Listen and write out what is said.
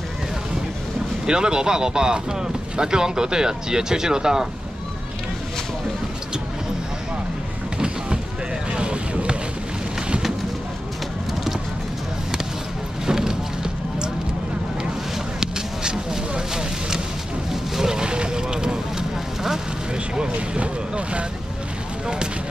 伊拢欲500 500，来叫阮高底啊，一个手这落担。